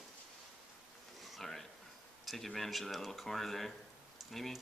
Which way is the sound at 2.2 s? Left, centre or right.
Centre.